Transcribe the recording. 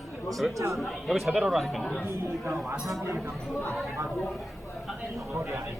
여기 제대로라니까요.